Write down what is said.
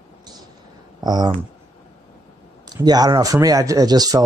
Yeah, I don't know. For me, I just felt